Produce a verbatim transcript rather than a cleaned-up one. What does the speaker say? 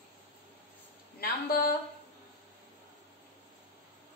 Number.